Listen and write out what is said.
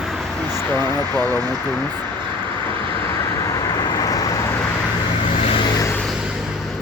3 tane palamutumuz.